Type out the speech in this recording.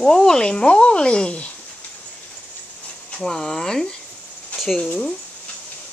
Holy moly. 1, 2.